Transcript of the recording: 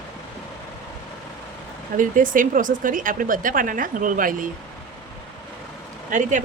આવી રીતે same process કરી આપણે બધા પાનાના રોલ વાળી લઈએ. આ રીતે.